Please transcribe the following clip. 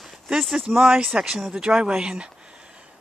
This is my section of the driveway, and